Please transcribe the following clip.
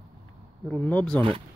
Little knobs on it.